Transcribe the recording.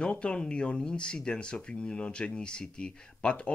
Not only on incidence of immunogenicity, but